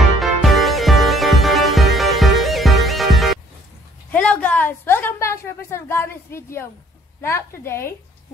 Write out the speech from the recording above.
Hello guys! Welcome back to episode of Gami's video. Now today,